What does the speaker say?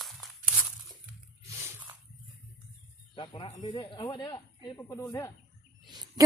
Sako na, ambil dia, awa dia. Ayo pagpadul dia.